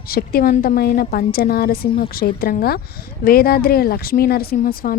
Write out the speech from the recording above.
శక్తివంతమైన పంచనారసింహ క్షేత్రంగా వేదాద్రి లక్ష్మీ నరసింహస్వామి.